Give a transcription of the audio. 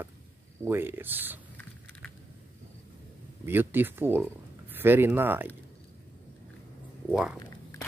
Wes. Beautiful, very nice. Wow.